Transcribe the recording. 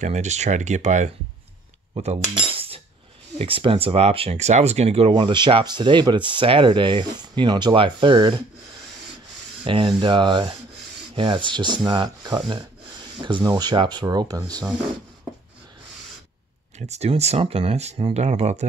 And they just tried to get by with the least expensive option. Because I was going to go to one of the shops today, but it's Saturday, you know, July 3rd. And yeah, it's just not cutting it because no shops were open. So it's doing something. That's no doubt about that.